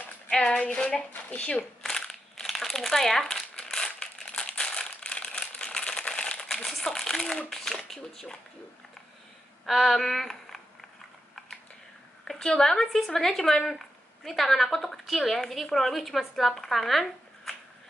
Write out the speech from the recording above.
Gitu deh, issue. Aku buka ya. This is so cute, so cute, so cute. Kecil banget sih sebenarnya, cuman ini tangan aku tuh kecil ya, jadi kurang lebih cuma setelapak tangan.